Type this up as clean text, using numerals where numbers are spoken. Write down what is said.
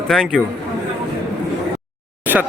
Thank you. Sir.